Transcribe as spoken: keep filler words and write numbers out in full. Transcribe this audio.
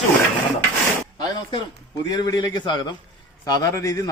Hi, നമസ്കാരം. പുതിയൊരു വീഡിയോയിലേക്ക് സ്വാഗതം. സാധാരണ രീതി.